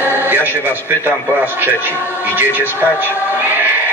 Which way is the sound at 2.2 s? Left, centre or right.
Right.